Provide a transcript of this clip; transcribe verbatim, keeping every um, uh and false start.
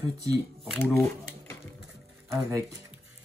Petit rouleau avec.